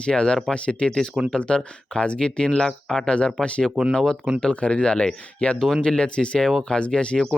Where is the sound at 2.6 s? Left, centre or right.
Centre.